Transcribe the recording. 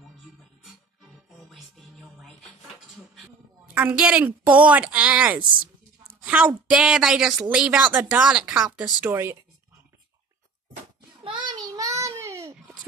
I'm getting bored as. How dare they just leave out the Dalek half the story? Mommy, Mommy. It's